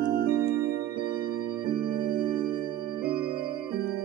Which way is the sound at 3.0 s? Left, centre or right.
Right.